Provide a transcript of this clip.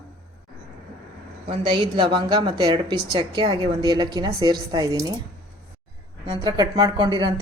ಒಂದು 5 ಲವಂಗ ಮತ್ತು 2 ಪೀಸ್ ಚಕ್ಕೆ ಹಾಗೆ ಒಂದು ಏಲಕ್ಕಿನ ಸೇರಿಸ್ತಾ ಇದ್ದೀನಿ. ನಂತರ ಕಟ್ ಮಾಡ್ಕೊಂಡಿರೋಂಥ.